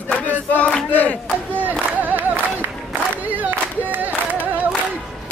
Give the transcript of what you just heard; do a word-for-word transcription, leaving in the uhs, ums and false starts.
Dibistan.